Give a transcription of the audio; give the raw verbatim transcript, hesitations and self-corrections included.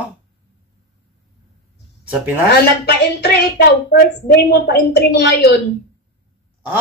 Sa Pinas? Ah, nagpa-entry ikaw. First day mo pa-entry mo ngayon.